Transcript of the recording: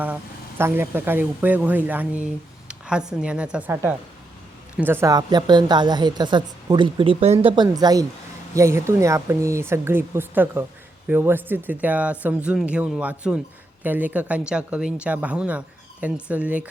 चांगल्या प्रकारे उपयोग होईल आणि हाच ज्ञानाचा साठा जसा आपल्यापर्यंत आला आहे तसाच पुढील पिढीपर्यंत पण जाईल. या हेतूने आपण ही सगळी पुस्तकं व्यवस्थितरित्या समजून घेऊन, वाचून त्या लेखकांच्या, कवींच्या भावना, त्यांचं लेखन.